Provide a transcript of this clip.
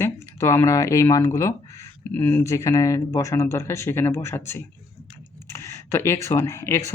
তো আমরা এই মানগুলো যেখানে বসানোর দরকার সেখানে বসাচ্ছি। তো এক্স ওয়ান।